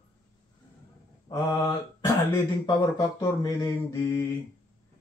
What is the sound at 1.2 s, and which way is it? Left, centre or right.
Mantra, centre.